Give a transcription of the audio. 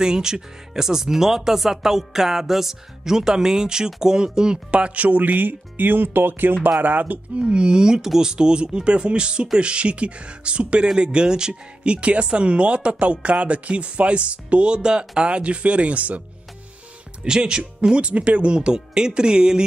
Sente essas notas atalcadas juntamente com um patchouli e um toque ambarado muito gostoso, um perfume super chique, super elegante e que essa nota talcada aqui faz toda a diferença. Gente, muitos me perguntam, entre ele